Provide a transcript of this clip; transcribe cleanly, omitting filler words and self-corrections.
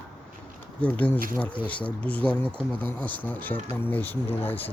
Gördüğünüz gibi arkadaşlar, buzlarını komadan asla şey yapmam mevsim dolayısıyla.